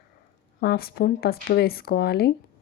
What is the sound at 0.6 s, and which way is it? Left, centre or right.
Speech, left.